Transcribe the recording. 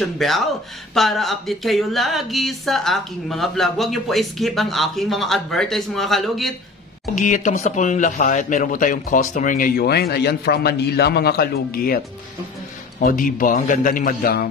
Bell para update kayo lagi sa aking mga vlog. Huwag niyo po skip ang aking mga advertise, mga kalugit. Kalugit, kamusta po yung lahat? Meron po tayong customer ngayon. Ayan, from Manila, mga kalugit. O, diba? Ang ganda ni Madam.